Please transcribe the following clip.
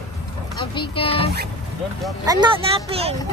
Afika. I'm not napping.